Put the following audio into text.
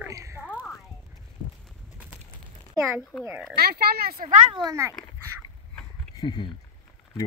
On here. I found our survival knife.